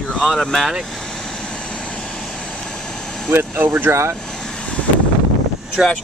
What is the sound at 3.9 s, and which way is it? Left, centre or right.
Speech, right.